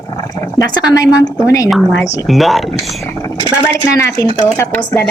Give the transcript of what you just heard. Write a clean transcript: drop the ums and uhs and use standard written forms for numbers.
Nasa kamay mo ang tunay ng magic. Nice! Ibabalik na natin to, tapos.